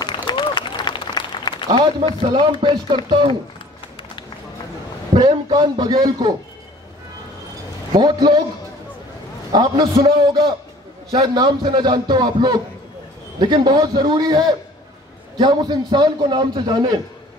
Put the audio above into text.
आज मैं सलाम पेश करता हूं प्रेमकांत बघेल को। बहुत लोग आपने सुना होगा, शायद नाम से न जानते हो आप लोग, लेकिन बहुत जरूरी है कि हम उस इंसान को नाम से जाने।